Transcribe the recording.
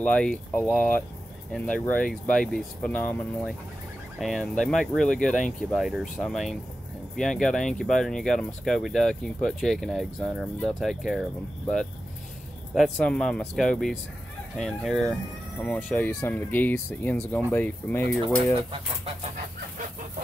Lay a lot, and they raise babies phenomenally, and they make really good incubators. I mean, if you ain't got an incubator and you got a Muscovy duck, you can put chicken eggs under them. They'll take care of them. But that's some of my Muscovies, and here I'm going to show you some of the geese that yous are going to be familiar with.